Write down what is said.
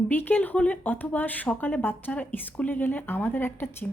বিকেল হলে অথবা সকালে বাচ্চারা স্কুলে গেলে আমাদের একটা চিন্তা।